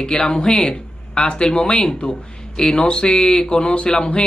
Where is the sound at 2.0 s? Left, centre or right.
Left.